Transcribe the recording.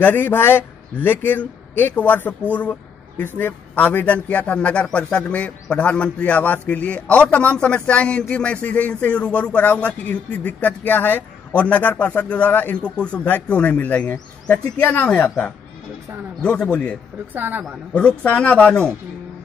गरीब है, लेकिन एक वर्ष पूर्व इसने आवेदन किया था नगर परिषद में प्रधानमंत्री आवास के लिए। और तमाम समस्याएं हैं इनकी, मैं सीधे इनसे ही रूबरू कराऊंगा कि इनकी दिक्कत क्या है और नगर परिषद के द्वारा इनको कोई सुविधाएं क्यों नहीं मिल रही हैं। चाची, क्या नाम है आपका? रुखसाना। जोर से बोलिए। रुखसाना बानो। रुखसाना बानो।